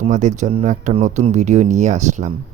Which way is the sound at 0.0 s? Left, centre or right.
Right.